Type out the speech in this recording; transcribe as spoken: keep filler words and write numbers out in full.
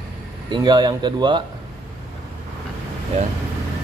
Tinggal yang kedua ya.